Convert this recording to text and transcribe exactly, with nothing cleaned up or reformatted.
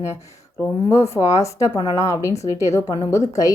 ரொம்ப ஃபாஸ்ட்டாக பண்ணலாம் அப்படின்னு சொல்லிட்டு ஏதோ பண்ணும்போது கை.